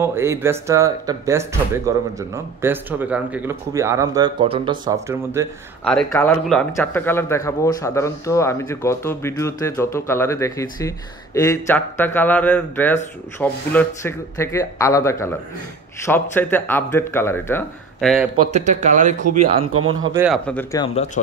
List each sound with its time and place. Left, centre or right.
0.0 s speech: centre
5.9 s speech: centre
18.5 s speech: right
20.2 s speech: centre
20.8 s speech: left